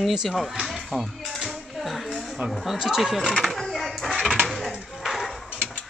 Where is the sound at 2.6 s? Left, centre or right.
Centre.